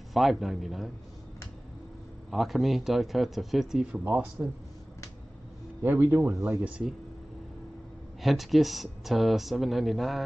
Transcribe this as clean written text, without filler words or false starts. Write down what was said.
599. Akami die cut to 50 for Boston. Yeah, we doing Legacy. Hentges to 799.